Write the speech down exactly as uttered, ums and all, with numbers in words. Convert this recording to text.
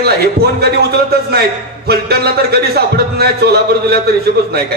हे फोन कधी उचलतच नाहीत. फलटणला तर कधी सापडत नाही, सोलापूर जिल्ह्यात तर हिशोबच नाही काय.